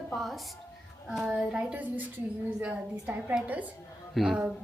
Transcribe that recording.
The past, writers used to use these typewriters.